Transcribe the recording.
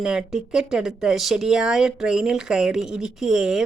ടിക്കറ്റെടുത്ത് ശരിയായ ട്രെയിനിൽ കയറി ഇരിക്കുകയേ.